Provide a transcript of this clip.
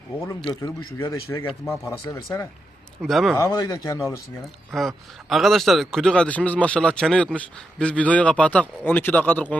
Oğlum götürüp bu çocuğa da işine getir bana parasını versene. Değil mi? Ama da gider kendini alırsın gene. Ha. Arkadaşlar, Kudi kardeşimiz maşallah çene yutmuş. Biz videoyu kapatak, 12 dakikadır.